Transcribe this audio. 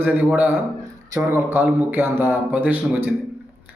అది కూడా చివరికి వాళ్ళ కాలు మొక్కే అంత పొజిషన్కి వచ్చింది.